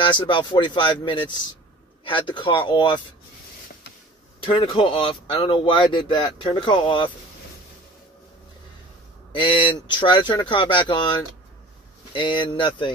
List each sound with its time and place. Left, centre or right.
0.0 s speech: left
4.5 s speech: left
9.3 s speech: left